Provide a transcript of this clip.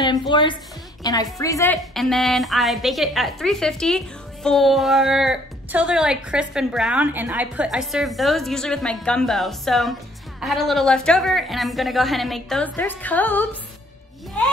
In fours, and I freeze it, and then I bake it at 350 for till they're like crisp and brown, and I serve those usually with my gumbo. So I had a little left over, and I'm gonna go ahead and make those. There's Cobes.